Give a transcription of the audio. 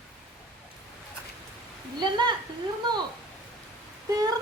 ഇല്ലെന്നാ, തീർന്നു തീർന്നു.